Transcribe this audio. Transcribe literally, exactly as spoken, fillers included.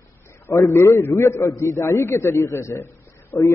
और मेरे रुयत और दीदारी के तरीके से। और।